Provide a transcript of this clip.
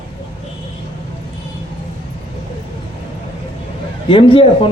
MGR.